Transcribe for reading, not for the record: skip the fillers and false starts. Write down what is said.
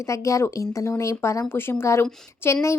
తగ్గారు. ఇంతలోనే పరంకుశం గారు చెన్నై.